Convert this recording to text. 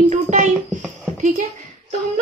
To time, ठीक है। तो हम